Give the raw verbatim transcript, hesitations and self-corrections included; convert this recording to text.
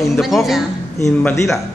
In the Manila. Province? In Manila.